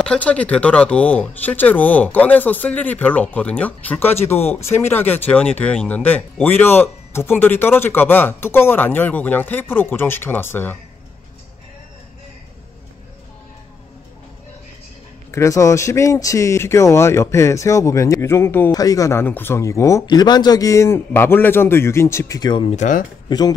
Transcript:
탈착이 되더라도 실제로 꺼내서 쓸 일이 별로 없거든요. 줄까지도 세밀하게 재현이 되어 있는데 오히려 부품들이 떨어질까봐 뚜껑을 안 열고 그냥 테이프로 고정시켜 놨어요. 그래서 12인치 피규어와 옆에 세워보면 이 정도 차이가 나는 구성이고, 일반적인 마블 레전드 6인치 피규어입니다. 이 정도.